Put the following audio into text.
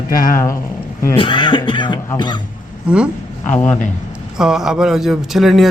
হুম। আবনে। ও, আবার ওই যে ছেলে নিয়ে।